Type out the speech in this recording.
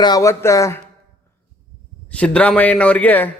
ಅವತ್ತ ಸಿದ್ದರಾಮಯ್ಯನವರಿಗೆ.